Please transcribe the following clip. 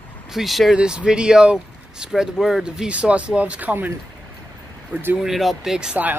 Please share this video. Spread the word. The Vsauce love's coming. We're doing it up big style.